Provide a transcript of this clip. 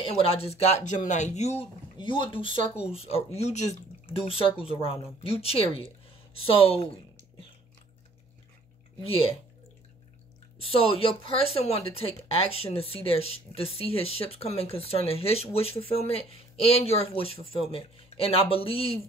And what I just got, Gemini, you will do circles, or you just do circles around them. You chariot. So, yeah. So your person wanted to take action to see his ships coming concerning his wish fulfillment and your wish fulfillment. And I believe